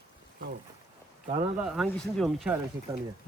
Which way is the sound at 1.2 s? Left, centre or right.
Right.